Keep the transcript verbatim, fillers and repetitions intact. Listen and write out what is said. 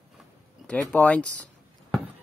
Three points.